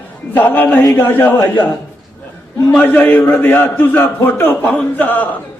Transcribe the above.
झाला नाही गाजा वाजा, माझ्याही हृदयात तुझा फोटो पाहून जा.